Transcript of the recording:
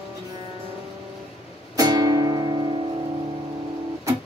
(no speech)